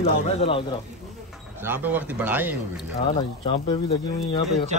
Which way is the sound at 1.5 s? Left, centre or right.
Centre.